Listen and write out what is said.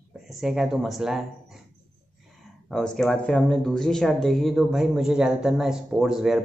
पैसे का तो मसला है। और उसके बाद फिर हमने दूसरी शर्ट देखी, तो भाई मुझे ज़्यादातर ना स्पोर्ट्स वेयर।